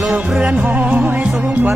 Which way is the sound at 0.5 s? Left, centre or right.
Right.